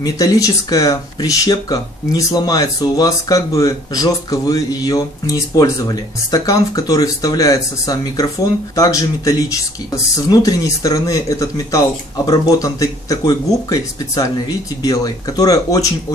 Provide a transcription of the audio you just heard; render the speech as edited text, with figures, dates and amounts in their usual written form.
Металлическая прищепка не сломается у вас, как бы жестко вы ее не использовали. Стакан, в который вставляется сам микрофон, также металлический. С внутренней стороны этот металл обработан такой губкой специальной, видите, белой, которая очень-очень